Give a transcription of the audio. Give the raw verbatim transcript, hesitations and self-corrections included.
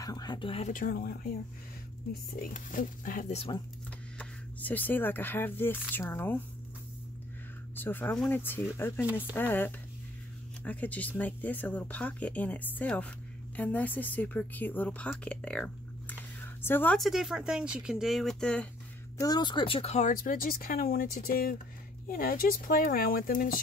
I don't have, do I have a journal out here? Let me see. Oh, I have this one. So see, like I have this journal. So if I wanted to open this up, I could just make this a little pocket in itself. And that's a super cute little pocket there. So lots of different things you can do with the, the little scripture cards, but I just kind of wanted to do, you know, just play around with them and show.